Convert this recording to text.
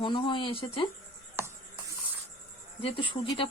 ঘন হয়ে এসেছে, যেহেতু সুজিটা।